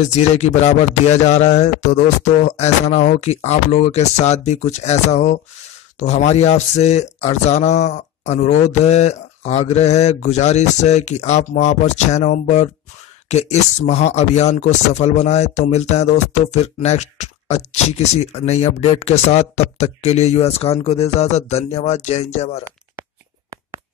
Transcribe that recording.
जीरे की बराबर दिया जा रहा है। तो दोस्तों ऐसा ना हो कि आप लोगों के साथ भी कुछ ऐसा हो, तो हमारी आपसे अर्जाना अनुरोध है, आग्रह है, गुजारिश है कि आप वहाँ पर 6 नवंबर के इस महाअभियान को सफल बनाएं। तो मिलते हैं दोस्तों फिर नेक्स्ट अच्छी किसी नई अपडेट के साथ। तब तक के लिए यूएस खान को दे इजाज़त। धन्यवाद। जय हिंद, जय भारत।